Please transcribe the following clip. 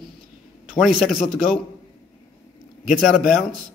20 seconds left to go. Gets out of bounds.